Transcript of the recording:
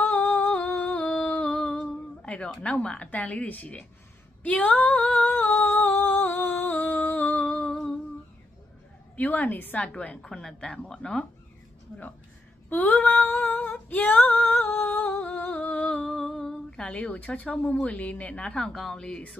အဲ့တော့နောက်မှာအတန်လေးတွေရှိတယ်။ပြိုးပြိုးကနေစတွက်ခုနှစ်တန်ပေါ့နော်။အဲ့တော့ပူပေါင်းပြိုးဒါလေးကိုချောချောမွေ့မွေ့လေးနဲ့နားထောင်ကောင်းလေးဆို။